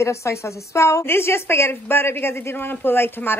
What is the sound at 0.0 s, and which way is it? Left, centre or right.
A woman's voice, left.